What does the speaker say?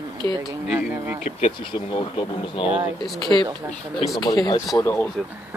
Geht. Nee, irgendwie kippt jetzt die Stimmung auf. Ich glaube, wir müssen nach Hause. Es kippt. Ich trinke nochmal den Eiskeule aus jetzt.